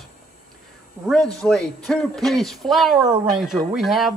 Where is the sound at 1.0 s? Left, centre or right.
Centre.